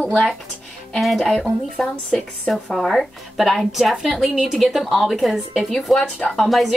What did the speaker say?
Collect, and I only found 6 so far, but I definitely need to get them all because if you've watched all my